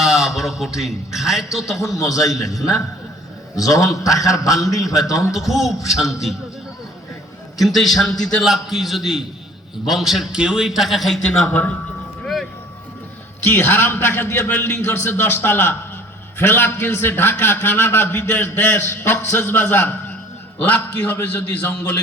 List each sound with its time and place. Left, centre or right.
0.0 s a man's voice: centre
2.0 s a man's voice: left
5.4 s a man's voice: centre
7.6 s a man's voice: centre
8.4 s a man's voice: centre
11.4 s a man's voice: left
13.5 s a man's voice: left